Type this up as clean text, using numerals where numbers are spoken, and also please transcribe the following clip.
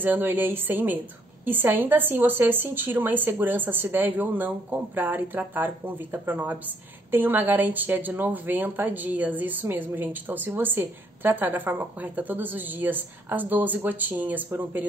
Ele aí sem medo. E se ainda assim você sentir uma insegurança se deve ou não comprar e tratar com Vita Pronobis, tem uma garantia de 90 dias, isso mesmo, gente. Então, se você tratar da forma correta todos os dias, as 12 gotinhas por um período